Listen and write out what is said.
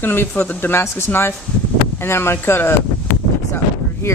Going to be for the Damascus knife, and then I'm going to cut a piece out over here.